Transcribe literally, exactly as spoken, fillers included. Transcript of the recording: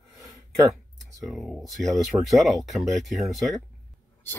car. So we'll see how this works out. I'll come back to you here in a second. So